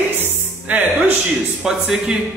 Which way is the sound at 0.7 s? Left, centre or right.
Centre.